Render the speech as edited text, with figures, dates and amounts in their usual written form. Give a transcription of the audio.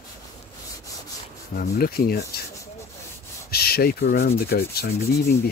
And I'm looking at the shape around the goats. I'm leaving